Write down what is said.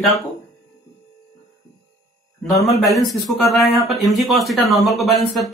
को। Normal balance किसको कर रहा है यहाँ पर? mg cos theta normal को बैलेंस करता।